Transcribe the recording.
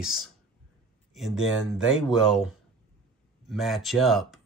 And then they will match up.